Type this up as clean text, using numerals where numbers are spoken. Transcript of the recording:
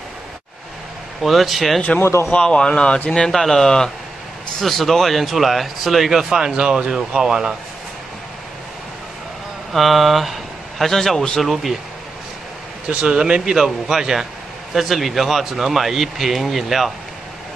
我的钱全部都花完了，今天带了40多块钱出来，吃了一个饭之后就花完了。还剩下50卢比，就是人民币的5块钱。在这里的话，只能买一瓶饮料。